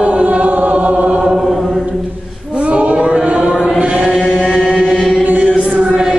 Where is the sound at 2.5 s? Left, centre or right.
Right.